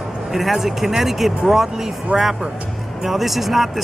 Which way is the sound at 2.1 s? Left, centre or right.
Right.